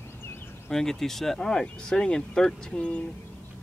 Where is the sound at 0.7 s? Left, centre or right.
Centre.